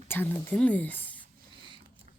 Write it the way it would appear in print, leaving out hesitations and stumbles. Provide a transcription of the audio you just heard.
Tanıdınız.